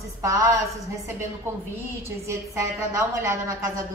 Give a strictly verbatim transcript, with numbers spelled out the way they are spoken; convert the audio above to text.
Espaços, recebendo convites e etcétera. Dá uma olhada na casa do